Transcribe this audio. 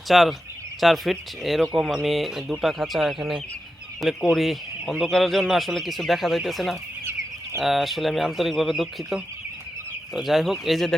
4 fit এরকম আমি দুটা খাঁচা এখানে করি। অন্ধকারের জন্য আসলে কিছু দেখা যাইতেছে না, আসলে আমি আন্তরিকভাবে দুঃখিত। তো যাই হোক, এই যে।